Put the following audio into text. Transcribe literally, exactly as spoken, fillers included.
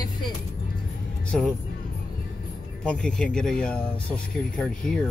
Fit. So Pumpkin can't get a uh, social security card here.